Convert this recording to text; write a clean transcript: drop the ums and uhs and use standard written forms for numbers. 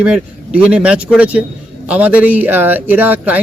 DNA match করেছে। আমাদের এই এরা ক্রাইম।